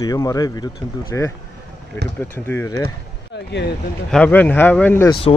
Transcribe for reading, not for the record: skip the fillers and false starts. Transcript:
ཡོད་མ་རེད། བི་ཌིའོ་ཐུང་ཐུང་རེད། བི་ཌིའོ་དཔེ་ཐུང་ཐུང་ཡོད་རེད། ཧེ་ཝན་ཧེ་ཝན་ལས་སོ།